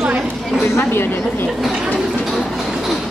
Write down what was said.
เป็นมาเบียร์เดี๋ยวถ้าแท้